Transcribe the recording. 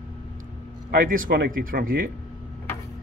I disconnect it from here.